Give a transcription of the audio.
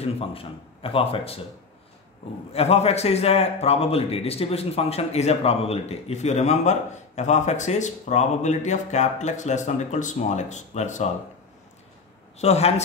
Function f of x. F of x is a probability. Distribution function is a probability. If you remember, f of x is probability of capital X less than or equal to small x. That's all. So hence